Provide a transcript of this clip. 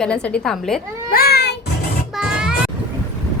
करण्यासाठी थांबलेत.